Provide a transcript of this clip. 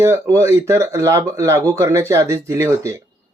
व इतर लाभ लागू करण्याचे आदेश दिले होते.